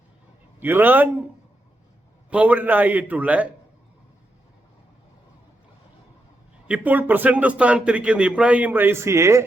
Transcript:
Iran പൗരനായിട്ടുള്ള ഇപ്പോൾ president സ്ഥാനത്തിരിക്കുന്ന Ibrahim റൈസിയെ